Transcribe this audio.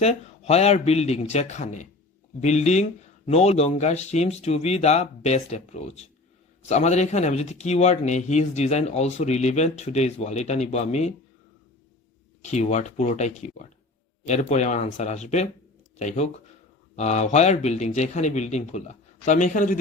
হোয়ার building, যেখানে building no longer seems to be the best approach. So আমাদের এখানে আমি যদি কিওয়ার্ড নেই, his design also relevant today's world, এটা নিব আমি কিওয়ার্ড, পুরোটাই কিওয়ার্ড। এরপরে আমার আনসার আসবে। যাই হোক, হোয়ার বিল্ডিং, যেখানে বিল্ডিংগুলা। তো আমি এখানে যদি